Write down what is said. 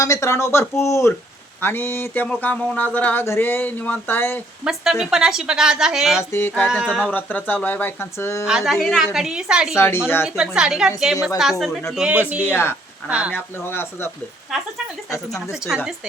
मित्रांनो भरपूर आणि त्यामुळे कामावून आज जरा घरी आहे, निवांत आहे. मस्त, मी पण अशी बघा आज आहे. आज ते काय त्यांचं नवरात्र चालू आहे बायकांचं. आज आहे राखाडी साडी, म्हणून मी पण साडी घातली, मस्त असं नटली नटून बसली मी. या. आणि आम्ही आपलं हो असंच आपलं. असं चांगलं दिसतंय तुम्ही, असं चांगलं दिसतंय का? छान दिसतंय.